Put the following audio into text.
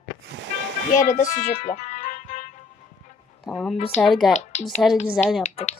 Diğeri de sucuklu. Tamam, bu sefer güzel yaptık.